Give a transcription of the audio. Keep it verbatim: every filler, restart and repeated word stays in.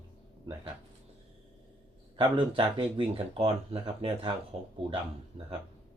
นะครับ ครับเริ่มจากเลขวิ่งกันก่อนนะครับ แนวทางของปู่ดำนะครับ